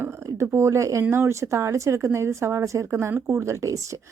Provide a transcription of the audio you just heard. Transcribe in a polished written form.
ഇതുപോലെ എണ്ണ ഒഴിച്ച് താളിച്ചെടുക്കുന്ന ഇത് സവാള ചേർക്കുന്നതാണ് കൂടുതൽ ടേസ്റ്റ്.